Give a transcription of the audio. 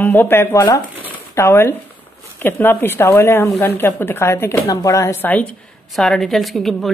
Combo pack वाला towel, कितना piece towel है हम गन के आपको दिखाए थे, कितना बड़ा है साइज, सारा डिटेल्स, क्योंकि।